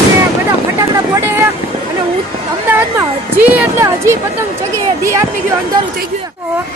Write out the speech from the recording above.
બધા ફટાકડા ફોડે છે અને હું અમદાવાદમાં હજી એટલે હજી પતંગ ચગે, દી આપી ગયો, અંધારું થઈ ગયું.